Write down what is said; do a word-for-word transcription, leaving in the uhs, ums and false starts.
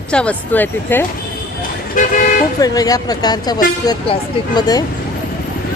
च्या वस्तू आहेत तिथे. खूप वेगवेगळ्या प्रकारच्या वस्तू आहेत प्लास्टिकमध्ये.